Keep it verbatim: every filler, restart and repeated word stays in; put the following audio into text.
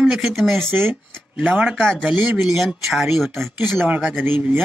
निम्नलिखित में से लवण का जलीय विलयन क्षारीय होता है। किस लवण का जलीय विलयन?